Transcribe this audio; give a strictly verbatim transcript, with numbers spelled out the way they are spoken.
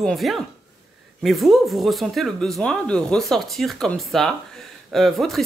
On vient. Mais vous, vous ressentez le besoin de ressortir comme ça euh, votre.